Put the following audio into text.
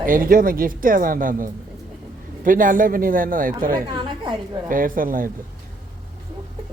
എനിക്കൊന്ന് ഗിഫ്റ്റ് ഏതാണ്ടാന്ന് തോന്നുന്നു. പിന്നെ അല്ല, പിന്നെ ഇത് എന്നതാ ഇത്ര കണക്കായിരിക്കും. പേഴ്സണലായിട്ട്?